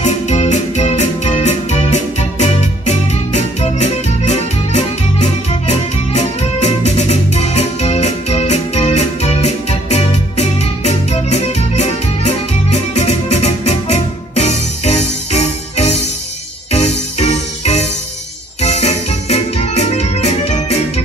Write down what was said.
(no speech)